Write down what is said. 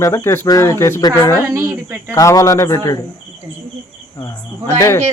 మీద కేసు పెట్టాడు. కావాలని ఇది పెట్టాడు. కావాలనే పెట్టాడు. అంటే.